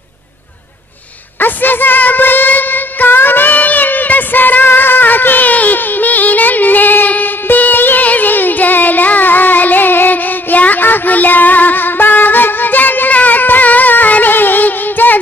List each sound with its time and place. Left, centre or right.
1.4 s music: left